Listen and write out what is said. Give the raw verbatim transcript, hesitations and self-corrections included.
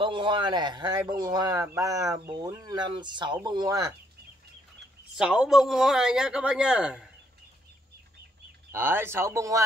Bông hoa này, hai bông hoa, ba, bốn, năm, sáu bông hoa. Sáu bông hoa nhá các bác nhá. Đấy, sáu bông hoa.